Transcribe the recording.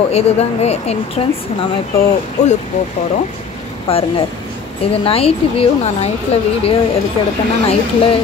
இதுதாங்க என்ட்ரன்ஸ். நம்ம இப்போது உள்ளுக்கு போக போகிறோம். பாருங்கள், இது நைட்டு வியூ. நான் நைட்டில் வீடியோ எதுக்கு எடுத்தேன்னா, நைட்டில்.